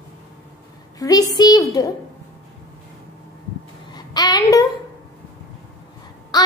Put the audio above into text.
Received and